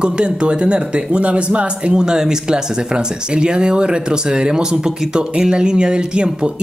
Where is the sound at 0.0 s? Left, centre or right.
Right.